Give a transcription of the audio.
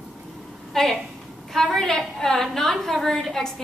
Okay, covered, non-covered.